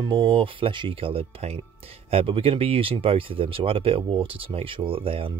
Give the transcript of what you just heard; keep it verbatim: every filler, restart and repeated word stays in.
More fleshy coloured paint, uh, but we're gonna be using both of them, so add a bit of water to make sure that they are